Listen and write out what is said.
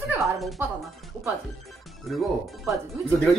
솔직히 말해봐. 오빠잖아. 오빠지. 그리고 오빠지. 이거 내가.